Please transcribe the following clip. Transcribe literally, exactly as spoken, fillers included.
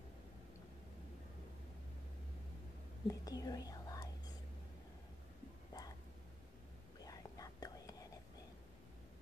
Did you realize that we are not doing anything?